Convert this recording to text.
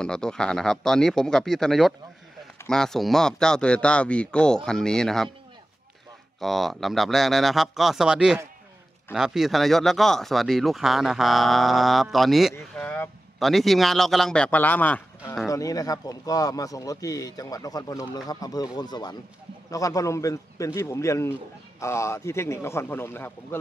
ออโต้คาร์นะครับ ตอนนี้ผมกับพี่ธนยศ มาส่งมอบเจ้า Toyota Vigo คันนี้นะครับ ก็ลำดับแรกเลยนะครับ ก็สวัสดี นะครับพี่ธนยศแล้วก็สวัสดีลูกค้านะครับ ตอนนี้ทีมงานเรากำลังแบกปลาร้ามา ตอนนี้นะครับผมก็มาส่งรถที่จังหวัดนครพนมนะครับอำเภอโพนสวรรค์นครพนมเป็นที่ผมเรียน ที่เทคนิคนครพนมนะครับผมก็